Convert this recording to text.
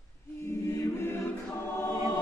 He will come.